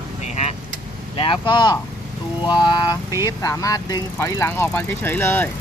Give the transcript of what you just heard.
นี่ฮะ แล้วก็ตัวปี๊บสามารถดึงถอยหลังออกมาเฉยๆเลย